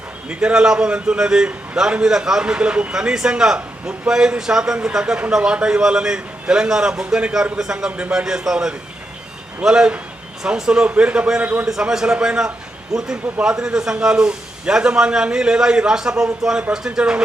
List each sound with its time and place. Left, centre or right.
0.3 s a man's voice: centre
11.6 s a man's voice: centre